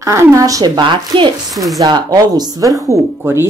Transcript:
A naše bake su za ovu svrhu koristile